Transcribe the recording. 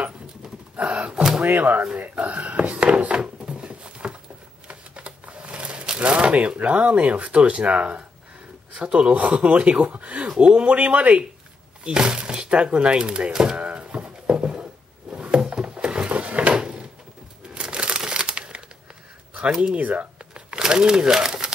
米はね、必要ですよ。ラーメンは太るしな。佐藤の大盛りご飯、大盛りまで行きたくないんだよな。カニギザ。カニギザ。